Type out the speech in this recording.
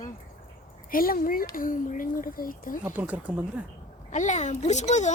ಎಲ್ಲ ಮುಳ್ಳಂಗಡದೈತು. ಅಪ್ಪನ ಕರ್ಕೊಂಬಂದ್ರೆ. ಅಲ್ಲ, ಬಿಡಿಸ್ಬೋದು.